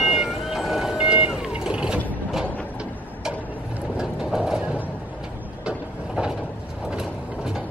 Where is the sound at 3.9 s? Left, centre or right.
Centre.